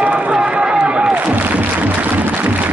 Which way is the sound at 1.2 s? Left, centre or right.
Right.